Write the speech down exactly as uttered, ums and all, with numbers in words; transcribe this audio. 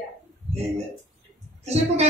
Amen. Kasi pag